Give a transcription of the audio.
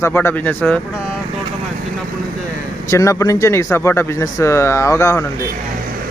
సపోటా business? చిన్నప్పటి నుంచే నీకు సపోటా బిజినెస్ అవగాహన ఉంది.